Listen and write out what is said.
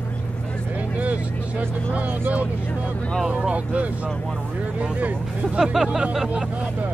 In this second round of the Chicago Oh, the problem is I want to Here to meet in single honorable combat.